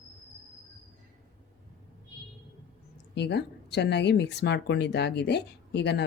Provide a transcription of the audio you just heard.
ಈಗ ಚೆನ್ನಾಗಿ ಮಿಕ್ಸ್ ಮಾಡ್ಕೊಂಡಿದ್ದಾಗಿದೆ. ಈಗ ನಾವು.